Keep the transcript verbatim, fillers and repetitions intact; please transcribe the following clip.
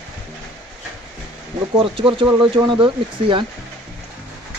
നമ്മൾ കുറച്ച് കുറച്ച് വെള്ളം ഒഴിച്ച് വേണം ഇത് മിക്സ് ചെയ്യാൻ.